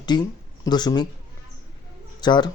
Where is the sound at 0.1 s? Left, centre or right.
Centre.